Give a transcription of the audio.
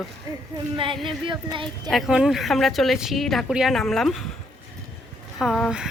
मैंने भी अपना एक এখন আমরা চলেছি ঢাকুরিয়া নামলাম।